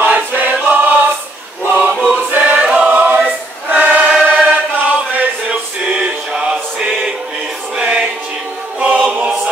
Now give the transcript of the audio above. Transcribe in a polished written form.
Mais veloz como os heróis. É, talvez eu seja simplesmente como.